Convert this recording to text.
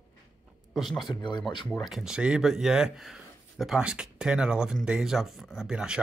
There's nothing really much more I can say, but yeah, the past 10 or 11 days I've been a